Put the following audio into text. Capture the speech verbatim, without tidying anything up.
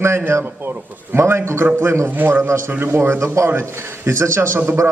Маленьку краплину в море нашої любові добавлять, і ця чаша добра.